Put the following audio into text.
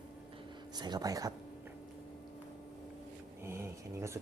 ใส่เข้าไปครับ นี่แค่นี้ก็สุด